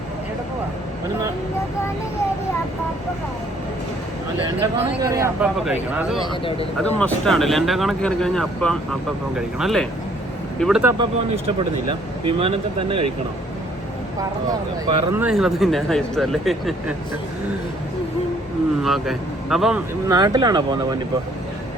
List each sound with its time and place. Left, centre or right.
5.0 s a man's voice: centre
11.9 s a man's voice: centre
14.8 s speech: centre
18.8 s a man's voice: centre